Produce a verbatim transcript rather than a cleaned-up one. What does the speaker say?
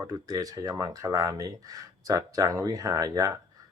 ตุเตชยมังคลานิ สัจจังวิหายะ